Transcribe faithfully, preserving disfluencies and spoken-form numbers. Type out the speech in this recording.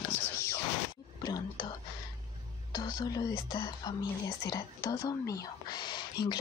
Su hijo. Muy pronto, todo lo de esta familia será todo mío.